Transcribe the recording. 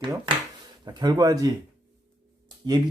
자, 결과지 예비.